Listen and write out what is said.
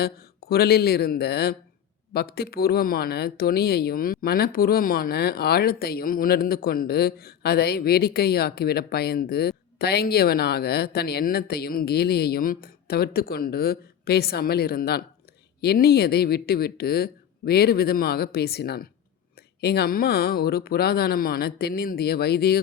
குரலிலிருந்த பக்திபூர்வமான தொனியையும் மனப்பூர்வமான ஆழத்தையும் உணர்ந்து கொண்டு அதை வேடிக்கையாக்கிவிடப் பயந்து தயங்கியவனாக தன் எண்ணத்தையும் கேலியையும் தவிர்த்து கொண்டு பேசாமல் இருந்தான். எண்ணியதை விட்டுவிட்டு வேறு விதமாக பேசினான். எங்கள் அம்மா ஒரு புராதனமான தென்னிந்திய வைதிக.